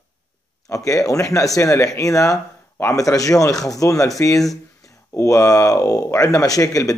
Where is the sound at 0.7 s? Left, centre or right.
Left.